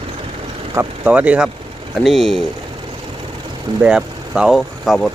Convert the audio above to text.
ครับสวัสดีครับ อันนี้ เป็นแบบเสาเข้า